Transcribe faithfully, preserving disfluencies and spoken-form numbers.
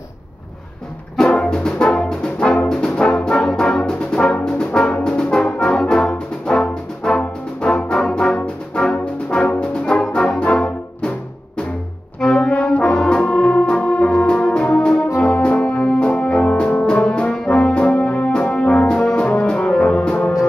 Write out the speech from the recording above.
(no speech)